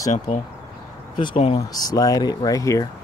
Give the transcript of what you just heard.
Simple. Just gonna slide it right here.